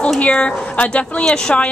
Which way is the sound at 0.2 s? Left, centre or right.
Left.